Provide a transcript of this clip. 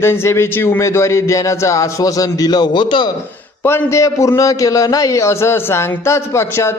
विधानसभेची उमेदवारी देण्याचं आश्वासन दिलं होतं, पण ते पूर्ण केलं नाही असं सांगताच पक्षात.